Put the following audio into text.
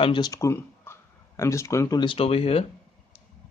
I'm just going to list over here.